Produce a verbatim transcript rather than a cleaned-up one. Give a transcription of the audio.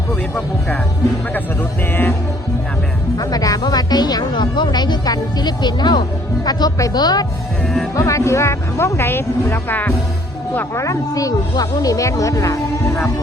โควิดมาปุ๊บกะมันก็สะดุดแน่จ้าแม่ ธรรมดาบ่ว่าแต่อิหยังดอกวงใดคือกันศิลปินเฮากระทบไปเบิด แม่ บ่ว่าสิว่าวงใดแล้วก็ พวกหมอลำซิ่งพวกพวกนี้แม่นเบิดล่ะ ครับ.